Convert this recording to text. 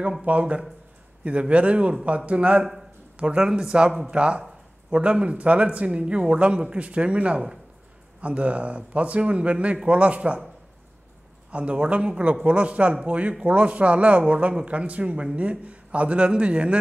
Powder. இதை விரைவு ஒரு 10 நாள் தொடர்ந்து சாப்பிட்டா உடம்பின் தளர்ச்சி நீங்கி உடம்புக்கு ஸ்டெமினா வரும். அந்த பசுவின் வெண்ணெய் கொலஸ்ட்ரால், அந்த உடம்புக்குள்ளே கொலஸ்ட்ரால் போய் கொலஸ்ட்ராலை உடம்பு கன்சியூம் பண்ணி அதிலேருந்து.